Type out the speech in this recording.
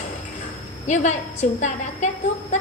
Như vậy, chúng ta đã kết thúc tất.